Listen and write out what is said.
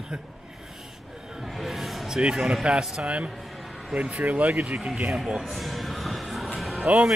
See, if you want to pass time waiting for your luggage, you can gamble. Only